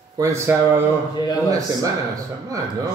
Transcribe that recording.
Buen sábado, una semana más, ¿no?